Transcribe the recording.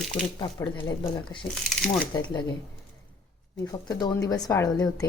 कुरकुरीत पापड झाले आहेत बघा, कसे मोडतायत लगे. मी फक्त 2 दिवस वाळवले होते.